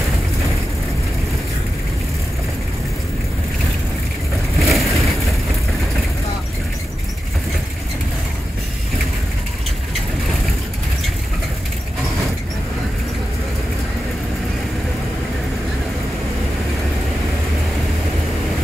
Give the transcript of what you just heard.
(no speech)